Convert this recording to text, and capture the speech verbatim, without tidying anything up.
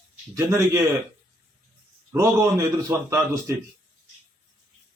ಜನರಿಗೆ ರೋಗವನ್ನು ಎದುರಿಸುವಂತಹ ದುಸ್ಥಿತಿ.